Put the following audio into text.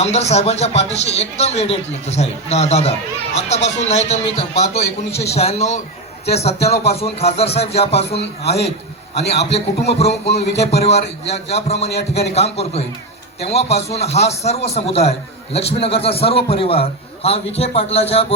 आमदार साहेबांच्या पाठीशी एकदम वेळ साहेब दादा आत्तापासून नाही तर मी पाहतो 1996 ते 97 पासून खासदार साहेब ज्यापासून आहेत आणि आपले कुटुंब प्रमुख म्हणून विखे परिवार ज्याप्रमाणे या ठिकाणी काम करतोय, तेव्हापासून हा सर्व समुदाय, लक्ष्मीनगरचा सर्व परिवार हा विखे पाटलाच्या.